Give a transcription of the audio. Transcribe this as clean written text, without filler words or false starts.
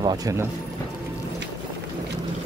多少钱呢？